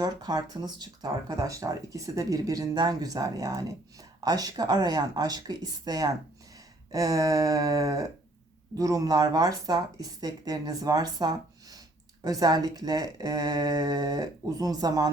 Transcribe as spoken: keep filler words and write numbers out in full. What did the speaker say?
Kartınız çıktı arkadaşlar. İkisi de birbirinden güzel yani. Aşkı arayan, aşkı isteyen e, durumlar varsa, istekleriniz varsa, özellikle e, uzun zaman.